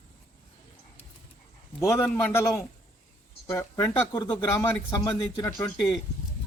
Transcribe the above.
బోధన్ మండలం పెంటకుర్దు గ్రామానికి సంబంధించినటువంటి